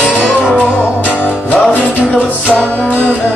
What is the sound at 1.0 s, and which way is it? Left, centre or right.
Music, left.